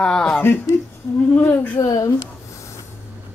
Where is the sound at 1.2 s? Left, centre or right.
Left.